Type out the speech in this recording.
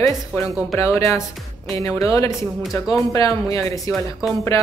Fueron compradoras en eurodólar, hicimos mucha compra, muy agresivas las compras.